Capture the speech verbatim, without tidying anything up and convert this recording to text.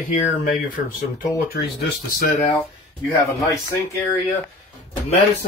Here, maybe for some toiletries just to set out. You have a nice sink area, medicine.